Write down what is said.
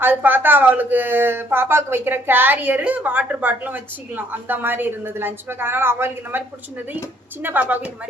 அது பார்த்தா அவளுக்கு பாப்பாவுக்கு வைக்கிற கேரியரு வாட்டர் பாட்டிலும் வச்சுக்கலாம், அந்த மாதிரி இருந்தது லஞ்ச் பேக். அதனால அவளுக்கு இந்த மாதிரி பிடிச்சிருந்தது. சின்ன பாப்பாவுக்கு இந்த மாதிரி.